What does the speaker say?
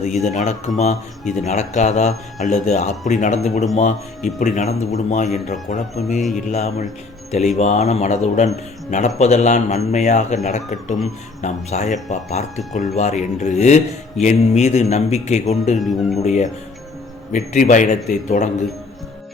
இது நடக்குமா, இது நடக்காதா, அல்லது அப்படி நடந்து விடுமா, இப்படி நடந்து விடுமா என்ற குழப்பமே இல்லாமல் தெளிவான மனதுடன் நடப்பதெல்லாம் நன்மையாக நடக்கட்டும், நம் சாயப்பா பார்த்து கொள்வார் என்று என் மீது நம்பிக்கை கொண்டு நீ உன்னுடைய வெற்றி பயணத்தை தொடங்கு.